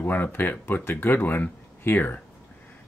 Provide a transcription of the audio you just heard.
We want to put the good one here.